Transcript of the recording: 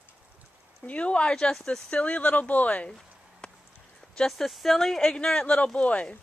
You are just a silly little boy. Just a silly, ignorant little boy.